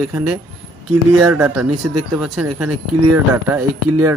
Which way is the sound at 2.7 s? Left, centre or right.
Right.